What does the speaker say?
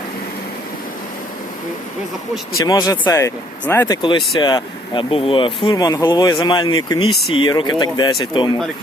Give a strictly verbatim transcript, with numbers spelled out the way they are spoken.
Ви, ви захочете. Чи може цей, знаєте, колись е, був Фурман головою земельної комісії років так десять тому. Віталік.